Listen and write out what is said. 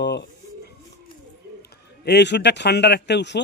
এই ওষুধটা ঠান্ডার একটা ওষুধ।